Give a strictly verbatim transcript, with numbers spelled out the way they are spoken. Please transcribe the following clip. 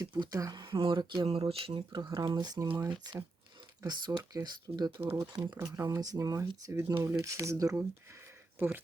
Пута, мороки, оморочені програми знімаються. Розсорки, студотворотні програми знімаються, відновлюється здоров'я.